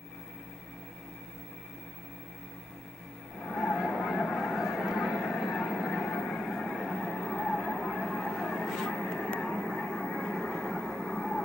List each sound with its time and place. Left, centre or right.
3.4 s vehicle: centre
3.7 s honk: centre
9.3 s vehicle: centre